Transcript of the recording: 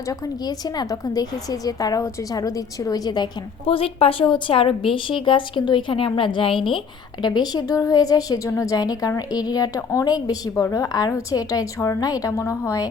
যখন গিয়েছি না তখন দেখেছি যে তারা হচ্ছে ঝাড়ু দিচ্ছিল। ওই যে দেখেন অপোজিট পাশে হচ্ছে আরো বেশি গাছ, কিন্তু ওইখানে আমরা যাইনি, এটা বেশি দূর হয়ে যায় সেজন্য যাইনি, কারণ এরিয়াটা অনেক বেশি বড়। আর হচ্ছে এটা ঝর্ণা, এটা মনে হয়।